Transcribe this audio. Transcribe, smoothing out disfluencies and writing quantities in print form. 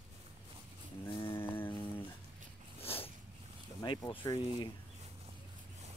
And then the maple tree.